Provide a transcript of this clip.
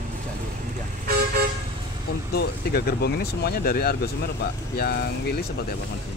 jalur. Demikian. Untuk tiga gerbong ini semuanya dari Argo Semeru, Pak. Yang Willy seperti apa kondisinya?